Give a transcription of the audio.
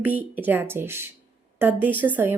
B Rajesh, തദ്ദേശ സ്വയം.